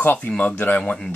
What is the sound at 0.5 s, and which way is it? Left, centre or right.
Speech, left.